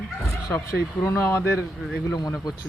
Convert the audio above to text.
সব সেই পুরনো আমাদের এগুলো মনে পড়ছিল।